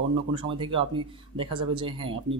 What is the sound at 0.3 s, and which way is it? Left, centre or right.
Speech, centre.